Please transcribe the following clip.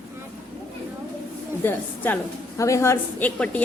10. ચાલો, હવે હર્ષ, એક પટ્ટી.